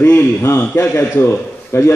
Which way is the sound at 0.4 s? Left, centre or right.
Left.